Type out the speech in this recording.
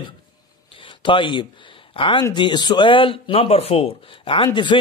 طيب، عندي السؤال number 4، عندي.